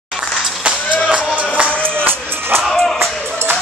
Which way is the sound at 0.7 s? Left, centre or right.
Centre.